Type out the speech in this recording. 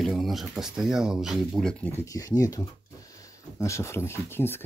Она уже постояла, уже и булек никаких нету. Наша франхетинская.